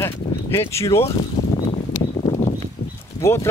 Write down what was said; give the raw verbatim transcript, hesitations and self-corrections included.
Retirou. Vou